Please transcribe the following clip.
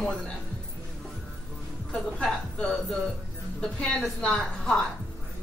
More than that, because the pan is not hot.